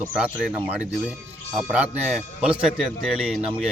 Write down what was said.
ಪ್ರಾರ್ಥನೆಯನ್ನು ಮಾಡಿದ್ದೀವಿ. ಆ ಪ್ರಾರ್ಥನೆ ಫಲಿಸ್ತೈತೆ ಅಂತೇಳಿ ನಮಗೆ.